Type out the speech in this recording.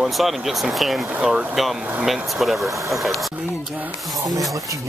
Go inside and get some candy or gum, mints, whatever. Okay. Me and Jack. Oh man, look at you.